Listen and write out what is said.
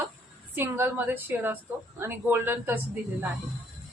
Single मध्ये shade असतो आणि गोल्डन टच दिलेला आहे.